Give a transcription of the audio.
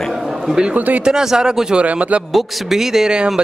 बिल्कुल, तो इतना सारा कुछ हो रहा है, मतलब बुक्स भी दे रहे हैं हम।